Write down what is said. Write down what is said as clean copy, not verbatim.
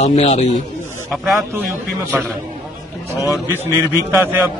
सामने आ रही है। अपराध तो यूपी में बढ़ रहे हैं और जिस निर्भीकता से अब।